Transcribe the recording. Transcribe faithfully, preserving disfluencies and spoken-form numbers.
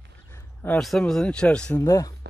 Arsamızın içerisinde.